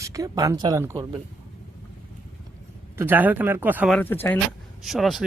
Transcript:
বান চালান করবেন। তো যাই হোক, আমি আর কথা বাড়াতে চাই না, সরাসরি।